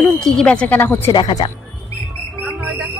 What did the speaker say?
কি কি বেচাকেনা হচ্ছে দেখা যাক।